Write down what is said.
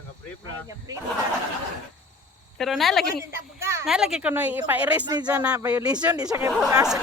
Pero nalagi ko no ipa-erase ni dyan na violation di siya kay bukas.